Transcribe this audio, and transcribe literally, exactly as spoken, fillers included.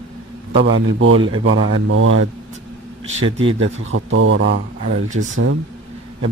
طبعا البول عبارة عن مواد شديدة الخطورة على الجسم.